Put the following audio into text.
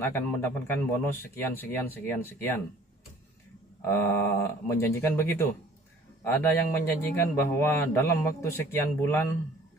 Akan mendapatkan bonus sekian, sekian, sekian, sekian. Menjanjikan begitu. Ada yang menjanjikan bahwa dalam waktu sekian bulan.